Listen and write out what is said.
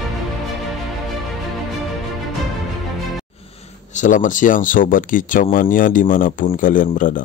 Selamat siang Sobat Kicau Mania dimanapun kalian berada.